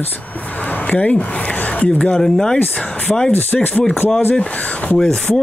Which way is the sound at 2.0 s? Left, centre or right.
Left.